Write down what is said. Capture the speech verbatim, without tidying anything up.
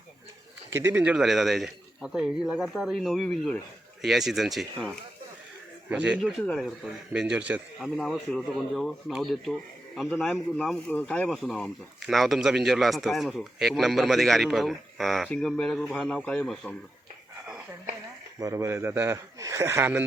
किती बिंजोड झाले दादा याचे? आता ह्याची लगातार ही नववी बिंजोड आहे. या सीझनची? हां. म्हणजे बिंजोडचीच गाड्या करतो आम्ही. बिंजोरच्याच. आम्ही नावच फिरवतो, कोणत्यावर नाव देतो. आमचं नाम नाम कायम असतो नाव आमचं. नाव तुमचा बिंजोरला असतो. कायम असो. एक नंबरमध्ये गाडी पण हां. सिंगम बेडा ग्रुप हा नाव कायम असतो आमचं. बरोबर आहे दादा, आनंद.